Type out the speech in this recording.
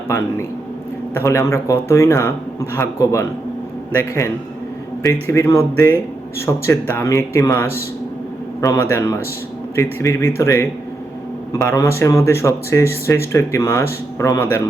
পাননি। তাহলে আমরা কতই না ভাগ্যবান। দেখেন, পৃথিবীর মধ্যে সবচেয়ে দামি একটি মাস রমাদান মাস। পৃথিবীর ভিতরে 12 মাসের মধ্যে সবচেয়ে শ্রেষ্ঠ একটি মাস রমাদান।